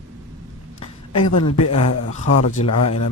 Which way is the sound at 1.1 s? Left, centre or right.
Left.